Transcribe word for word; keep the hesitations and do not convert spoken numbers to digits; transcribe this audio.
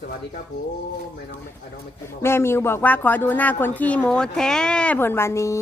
สวัสดีครับผมแม่น้องแม่น้องแม็กกี้มา แม่มิวบอกว่าขอดูหน้าคนขี้โม้แท้ผลวันนี้